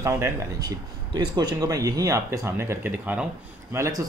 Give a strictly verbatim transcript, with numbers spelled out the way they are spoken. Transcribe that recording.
Account and balance sheet. तो इस question को मैं यहीं आपके सामने करके दिखा रहा हूँ। मैं अलग से।